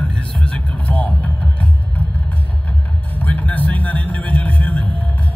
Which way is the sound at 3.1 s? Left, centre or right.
Left.